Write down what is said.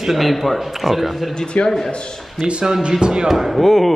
The main part. Okay. Is it a GTR? Yes. Nissan GTR. Ooh.